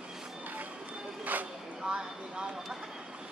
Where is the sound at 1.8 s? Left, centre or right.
Centre.